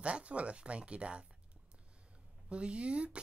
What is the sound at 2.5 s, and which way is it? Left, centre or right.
Speech, right.